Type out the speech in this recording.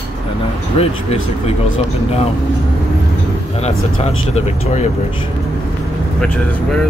And that bridge basically goes up and down. And that's attached to the Victoria Bridge, which is where